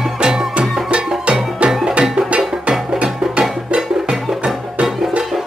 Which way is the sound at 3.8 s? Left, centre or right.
Centre.